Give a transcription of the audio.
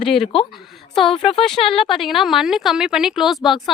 இருக்கும். ஸோ ப்ரொஃபஷ்னலில் பார்த்தீங்கன்னா மண் கம்மி பண்ணி க்ளோஸ் பாக்ஸும்.